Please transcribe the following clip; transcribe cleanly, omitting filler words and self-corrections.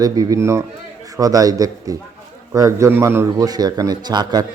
বিভিন্ন সদাই দেখতে। কয়েকজন মানুষ বসে এখানে চা খাচ্ছে।